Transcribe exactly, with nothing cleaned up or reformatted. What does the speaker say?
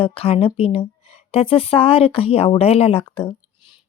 खाणं पिणं, त्याचं सारं काही आवडायला लागतं.